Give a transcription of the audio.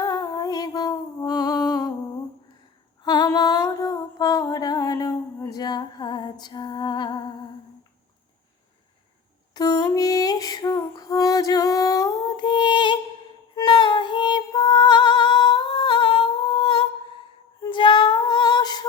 গো, আমারও পরানো যাহা চাই। তুমি সুখ যদি নাহি পাও, যাও।